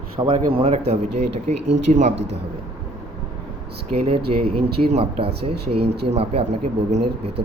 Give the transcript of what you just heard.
সবার আগে মনে রাখতে হবে যে এটাকে ইঞ্চির মাপ দিতে হবে। স্কেলের যে ইঞ্চির মাপটা আছে সেই ইঞ্চির মাপে আপনাকে ববিনের ভেতরে।